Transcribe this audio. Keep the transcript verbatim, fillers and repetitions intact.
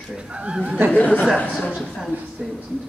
It was that sort of fantasy, wasn't it?